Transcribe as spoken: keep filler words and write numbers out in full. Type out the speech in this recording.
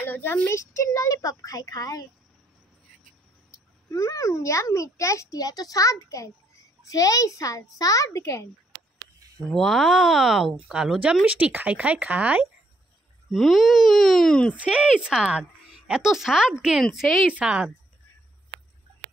কালো জাম মিষ্টি ললিপপ খাই খাই। হুম, ইয়াম্মি টেস্টি, এত স্বাদ কেন? সেই স্বাদ, স্বাদ কেন? ওয়াও, কালো জাম মিষ্টি খাই খাই খাই। হুম, সেই স্বাদ, এত স্বাদ কেন, সেই স্বাদ।